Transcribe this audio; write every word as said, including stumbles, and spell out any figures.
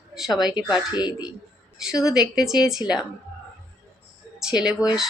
সবাইকে পাঠিয়েই দিই। শুধু দেখতে চেয়েছিলাম ছেলে বউয়ের।